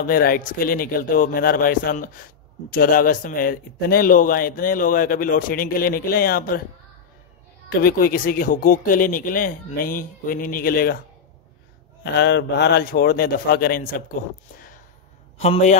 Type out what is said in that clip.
अपने राइट्स के लिए निकलते हो। मीनार पाकिस्तान 14 अगस्त में इतने लोग आए, इतने लोग आए, कभी लोड शेडिंग के लिए निकले यहाँ पर? कभी कोई किसी के हुकूक के लिए निकले? नहीं, कोई नहीं निकलेगा यार। बहरहाल छोड़ दें, दफ़ा करें इन सबको। हम भैया।